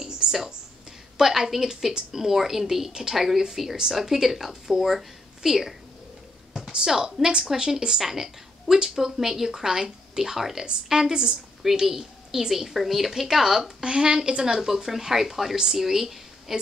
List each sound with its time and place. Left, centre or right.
0.0 s a sound: centre
1.1 s a woman's voice: centre
6.5 s a woman's voice: centre
15.5 s a woman's voice: centre
15.8 s speech: centre